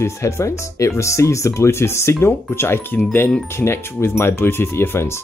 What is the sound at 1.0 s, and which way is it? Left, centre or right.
Speech, left.